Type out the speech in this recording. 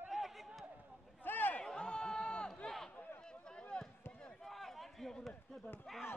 Ya burada gel bana.